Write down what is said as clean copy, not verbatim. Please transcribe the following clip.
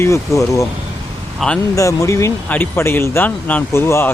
முடிவுக்கு வருவோம். அந்த முடிவின் அடிப்படையில் தான் நான் பொதுவாக.